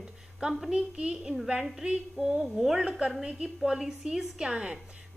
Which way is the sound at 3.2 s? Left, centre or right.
Centre.